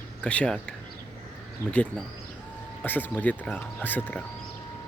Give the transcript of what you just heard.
कशा आहात? मजेत ना? असंच मजेत राहा, हसत राहा.